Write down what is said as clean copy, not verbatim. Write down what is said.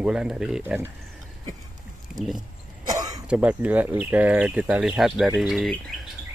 Keunggulan dari N ini. Coba kita lihat dari.